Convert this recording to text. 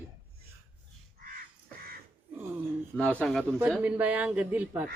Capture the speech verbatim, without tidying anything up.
नाव सांगा तुमचं. पद्मिनबाई अंग दिलपाक.